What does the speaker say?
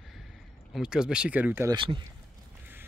Amúgy közben sikerült elesni.